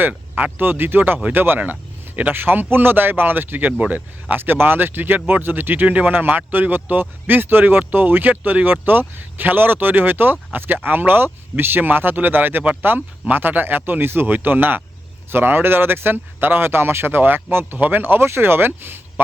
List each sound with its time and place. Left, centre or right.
0.0 s speech: right
3.7 s speech: right
4.4 s speech: right